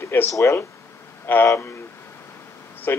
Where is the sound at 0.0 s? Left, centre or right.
Left.